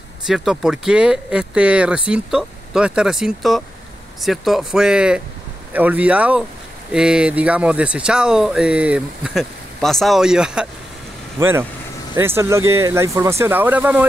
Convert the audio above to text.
¿Cierto? ¿Por qué este recinto, todo este recinto, ¿cierto?, fue olvidado, digamos, desechado, pasado, llevar? Bueno, eso es lo que la información. Ahora vamos.